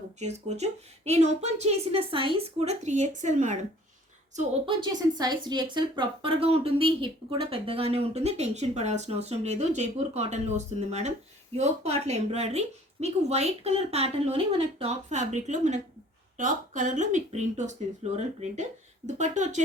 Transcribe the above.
Book చేసుకోవచ్చు. నేను open చేసిన సైజ్ కూడా 3XL madam. So open చేసిన సైజ్ 3XL ప్రాపర్గా ఉంటుంది. హిప్ కూడా పెద్దగానే ఉంటుంది, టెన్షన్ పడాల్సిన అవసరం లేదు. జైపూర్ కాటన్లో వస్తుంది మేడం. యోక్ పార్ట్లో ఎంబ్రాయిడరీ మీకు వైట్ కలర్ ప్యాటర్న్లోనే మన టాప్ ఫ్యాబ్రిక్లో, మన టాప్ కలర్లో మీకు ప్రింట్ వస్తుంది, ఫ్లోరల్ ప్రింట్. దుపట్టా వచ్చేసి.